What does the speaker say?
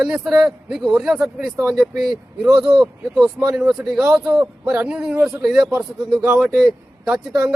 చెల్లిస్తేనే మీకు original certificate ఇస్తామని చెప్పి ఈరోజు ఈ యొక్క ఉస్మానియా యూనివర్సిటీ కావచ్చు, మరి అన్ని యూనివర్సిటీలు ఇదే పరిస్థితి ఉంది. కాబట్టి ఖచ్చితంగా.